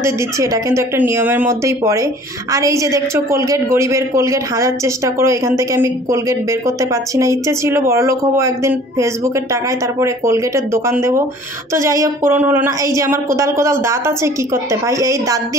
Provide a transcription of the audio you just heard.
দিচ্ছি, এটা কিন্তু একটা নিয়মের মধ্যেই পড়ে। আর এই যে দেখছো কোলগেট, গরিবের কোলগেট, হাজার চেষ্টা করো এখান থেকে আমি কোলগেট বের করতে পারছি না। ইচ্ছে ছিল বড়লোক হবো একদিন ফেসবুকের টাকায়, তারপরে কোলগেটের দোকান দেবো, তো যাই হোক পূরণ হলো না। এই যে আমার কোদাল কোদাল দাঁত আছে, কি করতে ভাই, এই দাঁত দিয়ে।